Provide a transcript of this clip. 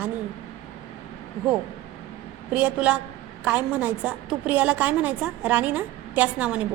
राणी. हो. प्रिया तुला काय म्हणायचा? तू प्रियाला काय म्हणायचा? राणी ना? त्याच नावाने.